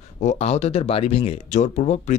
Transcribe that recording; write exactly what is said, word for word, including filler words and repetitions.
ও আহতদের বাড়ি ভেঙে জোরপূর্বক।